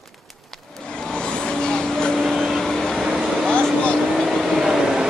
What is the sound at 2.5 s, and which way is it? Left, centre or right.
Vehicle, centre.